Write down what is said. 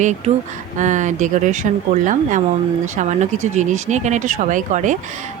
একটু ডেকোরেশন করলাম এমন সামান্য কিছু জিনিস নিয়ে, কেন এটা সবাই করে।